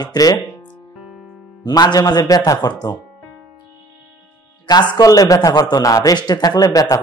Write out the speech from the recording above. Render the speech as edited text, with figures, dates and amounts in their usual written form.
ভিতরে মাঝে মাঝে ব্যথা করতো, কাজ করলে ব্যথা করতো না, রেস্টে থাকলে ব্যথা।